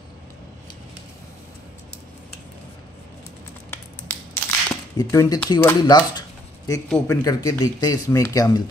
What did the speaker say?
ये 23 वाली लास्ट एक को ओपन करके देखते हैं इसमें क्या मिलता।